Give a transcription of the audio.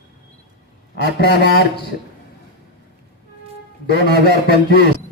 18 March 2025.